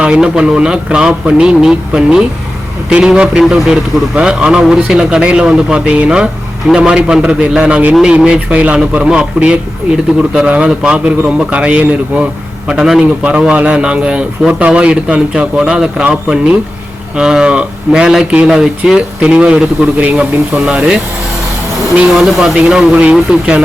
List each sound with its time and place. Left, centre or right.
0.0 s a man's voice: centre